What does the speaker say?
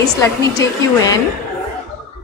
Let me take you in.